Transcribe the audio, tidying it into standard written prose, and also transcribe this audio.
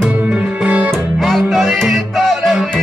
A todito le fui.